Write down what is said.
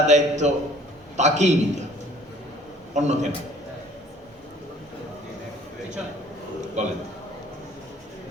দায়িত্ব তাকেই নিতে হবে, অন্য কেন? বলেন।